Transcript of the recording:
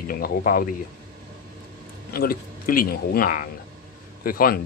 蓉係好包啲嘅，因為啲蓮蓉好硬嘅，佢可能。